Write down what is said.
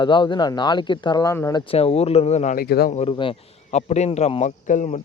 அதாவது நான் நாளைக்கு தரலாம்னு நினச்சேன், ஊர்லேருந்து நாளைக்கு தான் வருவேன் அப்படின்ற மக்கள்.